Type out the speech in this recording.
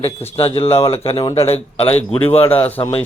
కృష్ణా జిల్లా వాళ్ళకి కానివ్వండి, అలాగే గుడివాడ సంబంధించిన.